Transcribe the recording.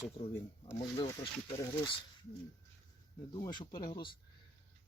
Цукру він. А можливо, трошки перегруз. Не думаю, що перегруз.